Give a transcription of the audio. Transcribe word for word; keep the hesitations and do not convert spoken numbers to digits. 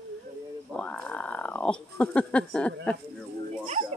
Wow.